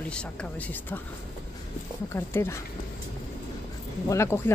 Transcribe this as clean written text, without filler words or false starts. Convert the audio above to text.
Lisac, a ver si está la cartera. Igual la cogí.